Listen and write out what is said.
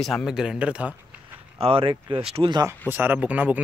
सामने ग्राइंडर था और एक स्टूल था, वो सारा बुकना।